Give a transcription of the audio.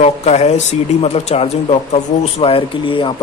Dock का है, CD मतलब चार्जिंग डॉक का, वो उस वायर के लिए यहाँ पर।